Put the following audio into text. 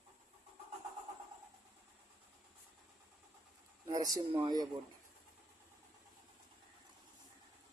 Narasimha abode.